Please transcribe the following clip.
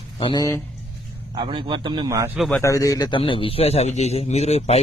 અને આપણે એકવાર તમને માછલો બતાવી દઈએ એટલે તમને વિશ્વાસ આવી જાય છે. મિત્રો, એ ભાઈ.